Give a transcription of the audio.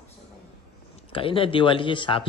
काही नाही, दिवाळीची साफ.